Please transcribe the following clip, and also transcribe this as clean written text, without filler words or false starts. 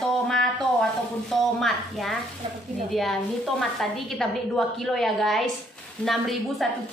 Tomato ataupun tomat ya. Ini dia, ini tomat tadi kita beli 2 kilo ya guys. 6.000 1